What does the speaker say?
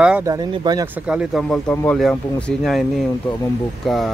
Dan ini banyak sekali tombol-tombol yang fungsinya ini untuk membuka.